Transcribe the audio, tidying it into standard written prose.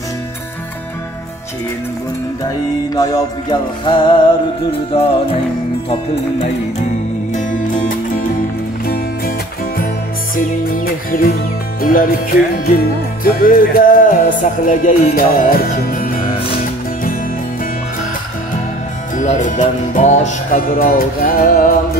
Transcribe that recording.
Keyin bunday noyob gavhar durdonang topilmaydi. Sening mehring ular ko'ngil tubida saqlagaylar kim? Ulardan boshqa birovdan.